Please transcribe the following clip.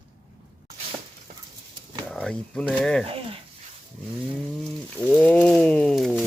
야, 이쁘네. 오.